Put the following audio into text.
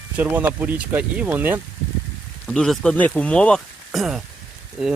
Червона порічка, і вони в дуже складних умовах.